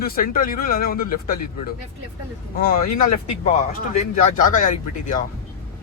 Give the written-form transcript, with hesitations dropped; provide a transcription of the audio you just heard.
Central ಇರು, ಇಲ್ಲಾಂದ್ರೆ ಒಂದು ಲೆಫ್ಟ್ ಅಲ್ಲಿ ಇದ್ಬಿಡು. ಲೆಫ್ಟ್ ಅಲ್ಲಿ. ಹಾ, ಇನ್ನ ಲೆಫ್ಟಿಗೆ ಬಾ. ಅಷ್ಟು ಲೇನ್ ಜಾಗ ಯಾರಿಗೆ ಬಿಟ್ಟಿದ್ಯಾ?